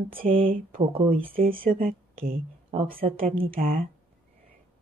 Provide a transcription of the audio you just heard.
채 보고 있을 수밖에 없었답니다.